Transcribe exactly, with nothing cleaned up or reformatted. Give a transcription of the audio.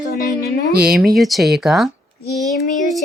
ఏమియు చేయక. ఏమీ.